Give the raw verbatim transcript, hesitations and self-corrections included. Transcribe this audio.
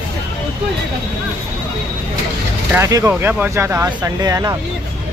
Traffic हो गया बहुत ज़्यादा, आज संडे है ना।